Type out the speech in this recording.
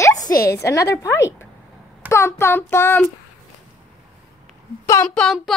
This is another pipe. Bum, bum, bum. Bum, bum, bum.